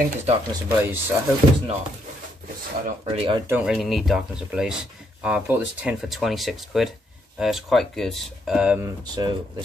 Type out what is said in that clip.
Think it's Darkness Ablaze. I hope it's not, because I don't really need Darkness Ablaze. I bought this tin for 26 quid. It's quite good. So this.